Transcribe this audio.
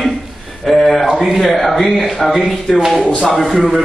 Alguém que sabe o que o número